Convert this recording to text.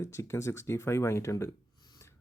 Chicken 65 വാങ്ങിയിട്ടുണ്ട്.